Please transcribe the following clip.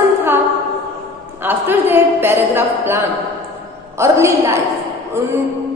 था। After that paragraph plan, early life. उन।